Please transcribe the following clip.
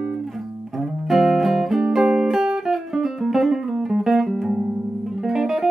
(no speech)